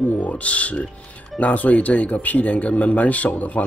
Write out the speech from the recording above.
握持。那所以这个屁帘跟门把手的话。